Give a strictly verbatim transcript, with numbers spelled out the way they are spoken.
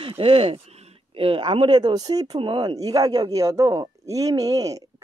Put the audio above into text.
예, 예, 아무래도 수입품은 이 가격이어도 이미.